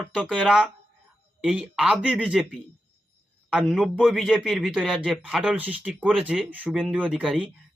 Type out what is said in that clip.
সমর্থকেরা এই আদি বিজেপি আর নব্য বিজেপির ভিতরে আর যে ফাটল সৃষ্টি করেছে শুভেন্দু অধিকারী,